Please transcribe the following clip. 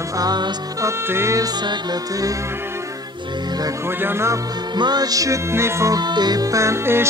Állsz a tér szegletén. Félek, hogy a nap majd sütni fog éppen, és